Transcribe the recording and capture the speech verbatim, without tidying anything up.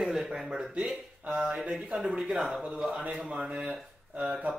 பயன்படுத்தி ஆஹ் இன்றைக்கு கண்டுபிடிக்கிறாங்க. பொதுவாக அநேகமான.